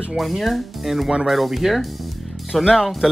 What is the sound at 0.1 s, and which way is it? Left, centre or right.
Speech, centre.